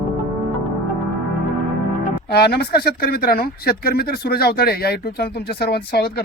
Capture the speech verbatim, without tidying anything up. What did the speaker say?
अ, नमस्कार शेतकरी मित्रांनो, शेतकरी मित्र सूरज आवताडे या युट्यूब चॅनल तुमच्या सर्वांचं स्वागत करतो.